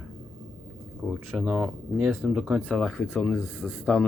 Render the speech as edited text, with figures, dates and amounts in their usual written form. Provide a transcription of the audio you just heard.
Kurczę, no nie jestem do końca zachwycony ze stanu.